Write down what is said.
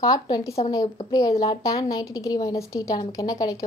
Cot 27 எப்படி எழுதலாம்? Tan 90 degree minus theta. நமக்கு என்ன கிடைக்கும்?